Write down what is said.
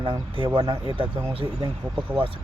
devānaṃ etadahosi: Ayaṃ kho bhagavā.